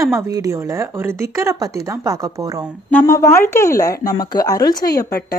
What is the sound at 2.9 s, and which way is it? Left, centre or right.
Speech, centre.